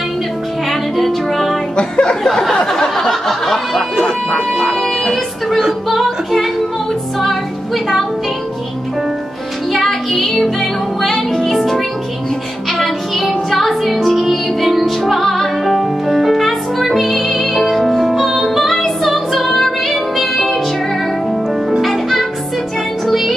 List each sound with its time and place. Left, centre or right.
0.7 s music: centre
1.8 s a sound: left
3.0 s a sound: centre
4.8 s music: centre
9.7 s music: centre
12.7 s music: centre